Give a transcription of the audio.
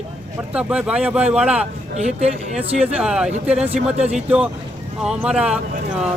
પ્રતાપભાઈ ભાયાભાઈ વાળા 70-80 મતે જીત્યો. અમારા.